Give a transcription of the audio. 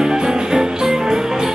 (no speech)